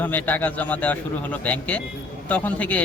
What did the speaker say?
টাকা জমা দেওয়া শুরু হলো ব্যাংকে, তখন থেকে।